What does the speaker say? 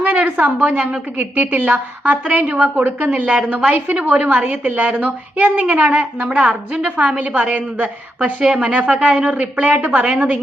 അങ്ങനെ ഒരു സംഭവം ഞങ്ങൾക്ക് കിട്ടിയിട്ടില്ല, അത്രയും രൂപ കൊടുക്കുന്നില്ലായിരുന്നു, വൈഫിന് പോലും അറിയത്തില്ലായിരുന്നു എന്നിങ്ങനെയാണ് നമ്മുടെ അർജുന്റെ ഫാമിലി പറയുന്നത്. പക്ഷേ മനാഫക്ക അതിനൊരു റിപ്ലൈ ആയിട്ട് പറയുന്നത്.